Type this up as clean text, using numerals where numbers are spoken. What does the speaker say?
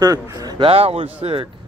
That was sick.